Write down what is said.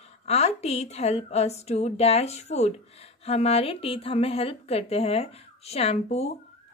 Our teeth help us to dash food. हमारे teeth हमें help करते हैं शैम्पू।